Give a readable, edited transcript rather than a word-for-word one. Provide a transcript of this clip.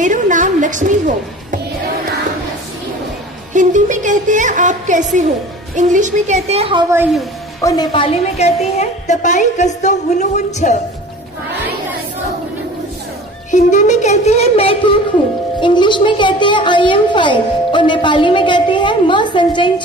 मेरो नाम लक्ष्मी हो। हिंदी में कहते हैं आप कैसे हो, इंग्लिश में कहते हैं how are you और नेपाली में कहते हैं तपाई कस्तो हुनुहुन्छ। हिंदी में कहते हैं मैं ठीक हूँ, इंग्लिश में कहते हैं I am fine और नेपाली में कहते हैं म सन्चै।